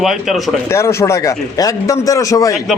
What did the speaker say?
ভাই 1300 টাকা। 1300 টাকা, একদম 1300 ভাই। একদম।